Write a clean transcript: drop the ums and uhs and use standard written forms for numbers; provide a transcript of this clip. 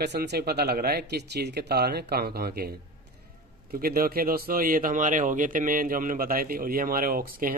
Location से पता लग रहा है किस चीज़ के तार हैं, कहाँ कहाँ के हैं। क्योंकि देखिए दोस्तों, ये तो हमारे हो गए थे मेन जो हमने बताई थी, और ये हमारे ऑक्स के हैं।